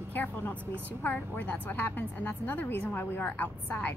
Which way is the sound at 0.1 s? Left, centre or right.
Left.